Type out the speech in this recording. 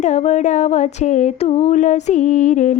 રવડાવા છે તુલસી રે.